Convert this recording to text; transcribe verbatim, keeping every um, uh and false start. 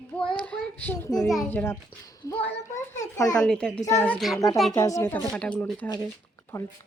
ওই যারা ফল টল নিতে দিতে আসবে, বাটা দিতে আসবে, তাদের বাটাগুলো নিতে হবে ফল।